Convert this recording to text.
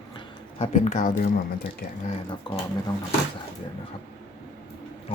ถ้าเป็นกาวเดิมมันจะแกะง่ายแล้วก็ไม่ต้องทำความสะอาดเยอะนะครับ